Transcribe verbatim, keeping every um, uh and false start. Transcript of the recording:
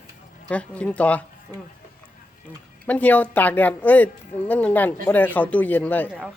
นะกินต่อ มันเหี่ยวตากแดดเอ้ย มันนั่นบ่ได้เข้าตู้เย็นไว้ เดี๋ยวเอา